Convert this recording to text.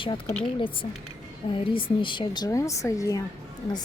Дівчатка дивляться, різні ще джинси є.